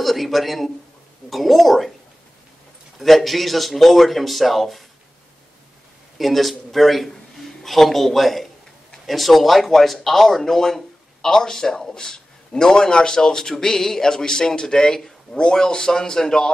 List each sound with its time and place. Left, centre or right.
0.0 s speech: centre
3.0 s speech: centre
6.1 s a man's voice: centre